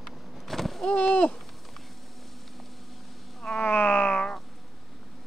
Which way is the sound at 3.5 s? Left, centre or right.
Left.